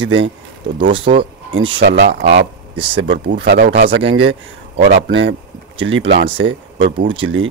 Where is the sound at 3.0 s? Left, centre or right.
Right.